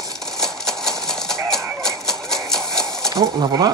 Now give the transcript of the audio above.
Oh, leveled up.